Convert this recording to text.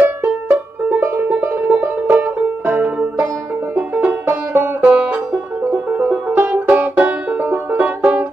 (no speech)